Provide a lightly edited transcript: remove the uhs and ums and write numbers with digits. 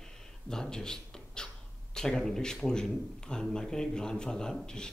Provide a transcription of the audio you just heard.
That just triggered an explosion, and my great-grandfather just